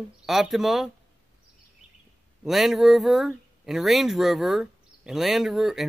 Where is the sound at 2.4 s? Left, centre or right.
Centre.